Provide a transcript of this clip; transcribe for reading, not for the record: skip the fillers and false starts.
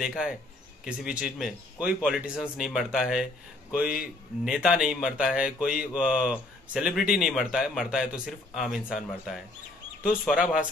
देखा है किसी भी चीज में कोई पॉलिटिशियंस नहीं मरता है, कोई नेता नहीं मरता है, कोई सेलिब्रिटी नहीं मरता है, मरता है तो सिर्फ आम इंसान मरता है। तो स्वरा।